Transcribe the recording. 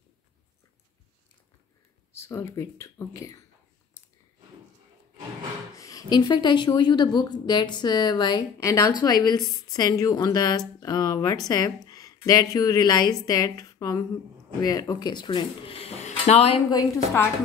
Solve it. Okay. In fact, I show you the book, that's why, and also I will send you on the WhatsApp that you realize that from where. Okay, student. Now I am going to start.